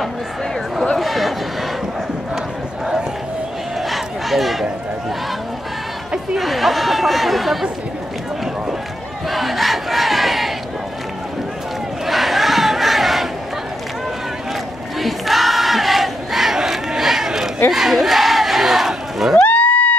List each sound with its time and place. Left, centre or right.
0.9 s a sound: centre
3.9 s crowd: centre
6.3 s speech: centre
9.3 s crowd: centre
12.1 s battle cry: centre
15.0 s crowd: centre
17.6 s battle cry: centre
19.4 s a sound: left